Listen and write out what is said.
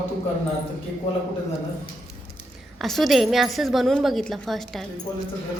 तू करणार तर केकवाला कुठे जाणार? असू दे, मी असंच बनवून बघितलं फर्स्ट टाइम. केकवाल्याचं घर.